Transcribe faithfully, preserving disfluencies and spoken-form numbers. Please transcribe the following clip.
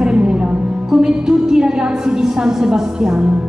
Premura, come tutti i ragazzi di San Sebastiano.